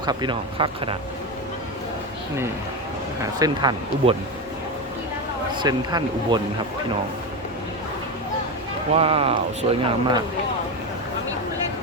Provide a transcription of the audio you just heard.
ครับพี่น้องคักขนาด นี่ หาเส้นทันอุบล เส้นทันอุบลครับพี่น้อง ว้าว สวยงามมาก